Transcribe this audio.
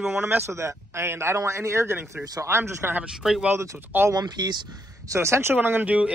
Even want to mess with that, and I don't want any air getting through, so I'm just gonna have it straight welded so it's all one piece. So essentially what I'm gonna do